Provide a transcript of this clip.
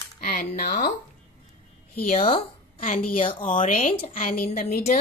And now here and here orange, and in the middle.